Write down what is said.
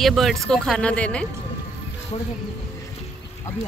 ये बर्ड्स को खाना देने।